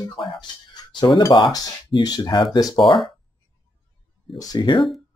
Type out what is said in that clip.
And clamps. So in the box, you should have this bar. You'll see here.